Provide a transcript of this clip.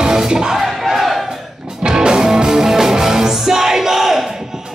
Come on. Simon!